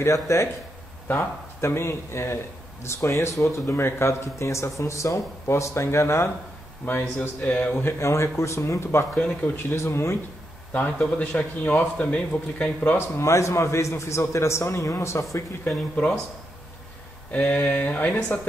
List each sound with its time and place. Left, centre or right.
0.0 s a man's voice: left
7.4 s a man's voice: left
8.0 s a man's voice: left
9.1 s a man's voice: left
9.8 s a man's voice: left
10.7 s a man's voice: centre
13.2 s a man's voice: left
15.6 s a man's voice: centre
17.3 s a man's voice: left